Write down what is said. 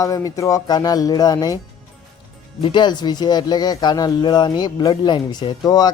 હવે મિત્રો, કાના લીલાની ડિટેલ્સ વિશે, એટલે કે કાના લીલાની બ્લડ લાઇન વિશે. તો આ